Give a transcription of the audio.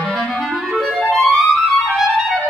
(no speech)